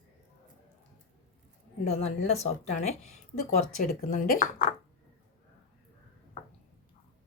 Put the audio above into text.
ഉണ്ടോ, നല്ല സോഫ്റ്റാണ്. ഇത് കുറച്ചെടുക്കുന്നുണ്ട്.